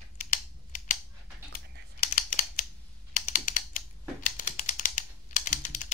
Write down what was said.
ごめんなさい。